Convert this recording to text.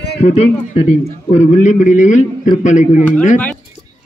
14-13. ஒரு புள்ளி முன்னிலையில் திருப்பாலைக்குடி அணியினர்.